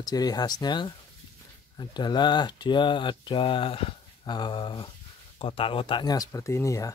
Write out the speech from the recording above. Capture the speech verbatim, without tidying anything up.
Ciri khasnya adalah dia ada uh, kotak-kotaknya seperti ini ya.